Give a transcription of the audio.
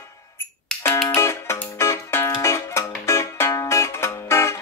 (no speech)